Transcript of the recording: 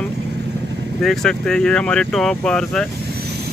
देख सकते हैं ये हमारे टॉप बार्स है।